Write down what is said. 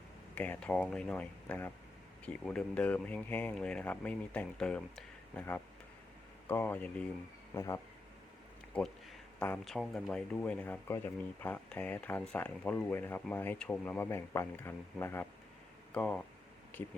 แก่ทองหน่อยๆนะครับ ผิวเดิมๆแห้งๆเลยนะครับ ไม่มีแต่งเติมนะครับ ก็อย่าลืมนะครับ กดตามช่องกันไว้ด้วยนะครับ ก็จะมีพระแท้ทานสายหลวงพ่อรวยนะครับ มาให้ชมแล้วมาแบ่งปันกันนะครับ ก็คลิปนี้